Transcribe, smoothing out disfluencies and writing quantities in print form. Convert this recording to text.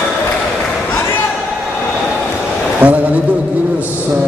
Παρακαλείται ο κύριος.